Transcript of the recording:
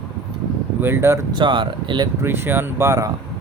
Welder 4, electrician 12.